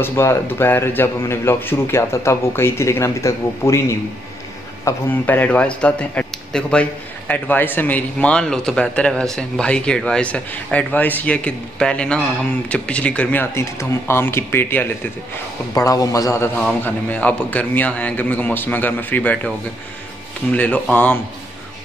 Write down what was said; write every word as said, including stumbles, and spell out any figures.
सुबह दोपहर जब हमने व्लॉग शुरू किया था तब वो कही थी, लेकिन अभी तक वो पूरी नहीं हुई। अब हम पहले एडवाइस बताते हैं। देखो भाई, एडवाइस है मेरी, मान लो तो बेहतर है, वैसे भाई की एडवाइस है। एडवाइस ये है कि पहले ना हम जब पिछली गर्मियाँ आती थी तो हम आम की पेटियाँ लेते थे और बड़ा वो मज़ा आता था आम खाने में। अब गर्मियाँ हैं, गर्मी का मौसम है, घर में फ्री बैठे होगे, तुम ले लो आम।